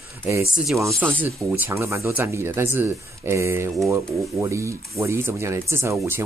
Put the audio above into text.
世界王算是补强了蛮多战力的，但是，我离怎么讲呢？至少有5000。